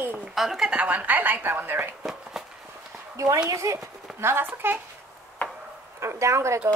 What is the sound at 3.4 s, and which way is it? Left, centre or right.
Speech, right.